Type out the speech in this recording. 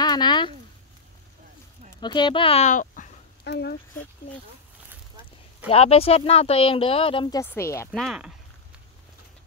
นะ โอเคเปล่า เอาน้องเช็ดเลย เดี๋ยวเอาไปเช็ดหน้าตัวเองเด้อเดี๋ยวมันจะเสียบหน้า